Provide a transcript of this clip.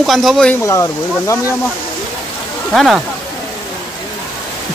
कान धोबो ही मगा करबो गंगा मैया में, है ना।